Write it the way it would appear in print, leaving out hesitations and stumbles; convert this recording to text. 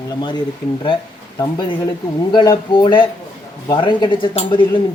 உங்களை மாதிரி இருக்கின்ற தம்பதிகளுக்கு உங்களை போல வரம் கிடைச்ச தம்பதிகளும்.